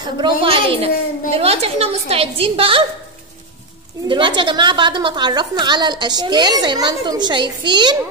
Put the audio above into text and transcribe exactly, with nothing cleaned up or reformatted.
برافو علينا. دلوقتي إحنا مستعدين بقى. دلوقتي يا جماعة بعد ما اتعرفنا على الاشكال زي ما أنتم شايفين.